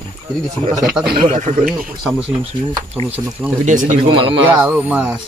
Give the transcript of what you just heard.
Jadi di sini pas datang gue datang ini sambil senyum-senyum, sambil seneng-seneng. Tapi dia sedih. Tapi gue malam. Ya lu mas.